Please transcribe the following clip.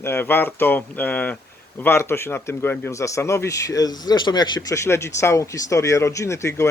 Warto się nad tym gołębiem zastanowić. Zresztą jak się prześledzi całą historię rodziny tych gołębi,